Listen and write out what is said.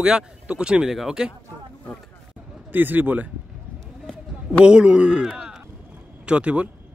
गया तो कुछ नहीं मिलेगा। ओके ओके, तीसरी बॉल है, बॉल, चौथी बॉल।